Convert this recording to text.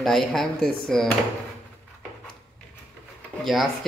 I have this gasket.